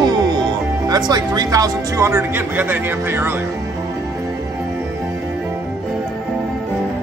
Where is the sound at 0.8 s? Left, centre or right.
Centre.